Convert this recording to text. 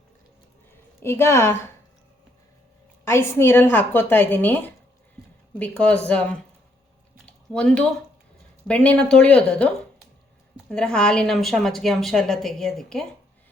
ಈಗ ಐಸ್ ನೀರಲ್ಲಿ ಹಾಕ್ಕೋತಾ ಇದ್ದೀನಿ, because ಒಂದು ಬೆಣ್ಣೆನ ತೊಳೆಯೋದದು, ಅಂದರೆ ಹಾಲಿನ ಅಂಶ, ಮಜ್ಜಿಗೆ ಅಂಶ ಎಲ್ಲ ತೆಗಿಯೋದಕ್ಕೆ.